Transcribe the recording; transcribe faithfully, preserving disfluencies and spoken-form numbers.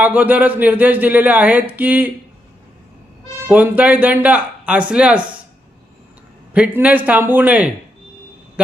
अगोदरच निर्देश दिलेले आहेत की कोणताही दंड असल्यास फिटनेस थांबवू नये.